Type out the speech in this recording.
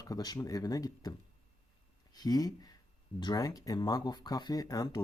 Arkadaşımın evine gittim. He drank a mug of coffee and